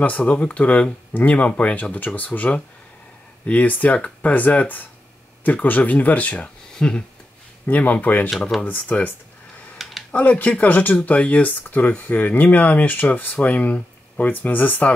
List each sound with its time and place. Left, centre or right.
0.0 s speech: left
8.3 s speech: centre
8.6 s speech: left
9.8 s a sound: centre
10.1 s speech: left